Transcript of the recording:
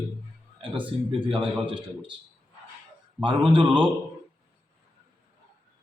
একটা সিম্পেথি আদায় করার চেষ্টা করছে। মারুগঞ্জের লোক।